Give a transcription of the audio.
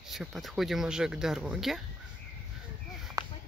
Все, подходим уже к дороге.